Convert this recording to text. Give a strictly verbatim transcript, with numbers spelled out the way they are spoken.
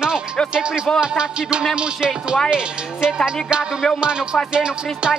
Não, eu sempre vou ataque do mesmo jeito. Aê, cê tá ligado, meu mano, fazendo freestyle.